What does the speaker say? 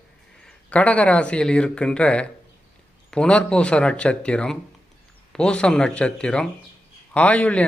கடகராசியில் இருக்கின்ற புனர்பூச நட்சத்திரம், பூசம் நட்சத்திரம், ஆயுள்ய.